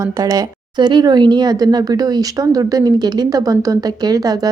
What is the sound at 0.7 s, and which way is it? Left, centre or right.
Speech, right.